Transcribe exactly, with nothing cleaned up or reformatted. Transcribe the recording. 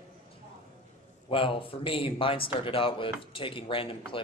Well, for me, mine started out with taking random clips.